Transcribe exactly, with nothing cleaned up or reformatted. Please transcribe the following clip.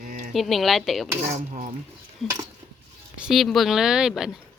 นิดหนึ่งลายเติบ น้ำหอม ซีมเบิ่งเลยบัดนี้